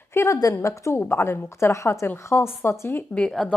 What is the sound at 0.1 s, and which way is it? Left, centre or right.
A woman's voice, left.